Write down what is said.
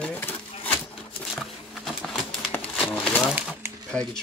All right, package.